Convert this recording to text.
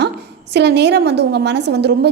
சில நேரம் வந்து உங்கள் மனசு வந்து ரொம்ப